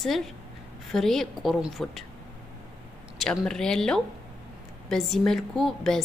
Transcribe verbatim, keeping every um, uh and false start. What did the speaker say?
ፍሬ ቁርንፉድ ጨምሬ ያለው በዚህ መልኩ።